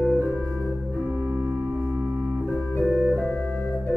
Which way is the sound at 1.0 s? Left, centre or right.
Right.